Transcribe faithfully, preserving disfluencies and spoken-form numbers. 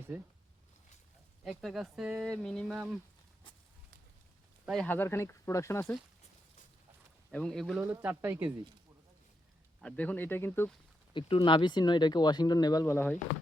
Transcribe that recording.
একটা গাছে মিনিমাম প্রায় হাজার খানিক প্রোডাকশন আছে এবং এগুলো হলো চারটাই কেজি। আর দেখুন, এটা কিন্তু একটু নাভি চিহ্ন, এটাকে ওয়াশিংটন নেভাল বলা হয়।